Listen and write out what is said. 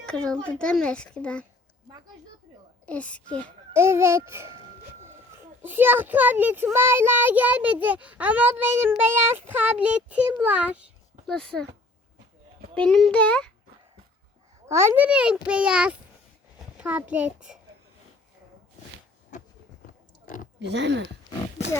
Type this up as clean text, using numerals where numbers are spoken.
Kırıldı değil mi eskiden? Eski. Evet. Siyah tabletim hala gelmedi ama benim beyaz tabletim var. Nasıl? Benim de. Hangi renk beyaz tablet? Güzel mi? Güzel.